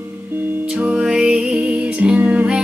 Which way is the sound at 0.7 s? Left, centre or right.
Centre.